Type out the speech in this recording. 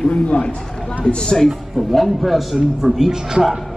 Green light. It's safe for one person from each track.